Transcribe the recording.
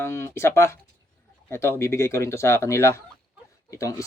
Isa pa. Ito, bibigay ko rin to sa kanila. Itong isa.